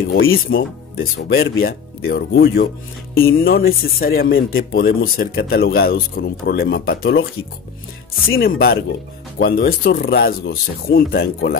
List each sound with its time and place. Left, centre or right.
0.2 s speech: left
0.9 s speech: left
8.4 s speech: left